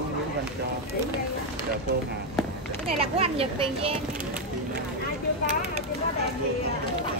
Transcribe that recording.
Nguyễn Văn Cho, Chợ Cô Hà. Cái này là của anh Nhật Tiền Giang. Ai chưa có đèn thì.